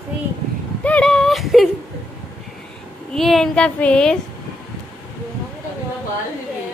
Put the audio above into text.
टाडा, ये इनका फेस।